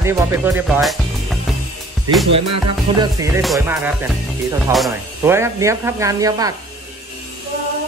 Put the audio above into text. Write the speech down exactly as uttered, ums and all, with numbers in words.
นี่วอลเปเปอร์เรียบร้อย สีสวยมากครับเขาเลือกสีได้สวยมากครับเนี่ยสีเทาๆหน่อย สวยครับเนี้ยบครับงานเนี้ยบมาก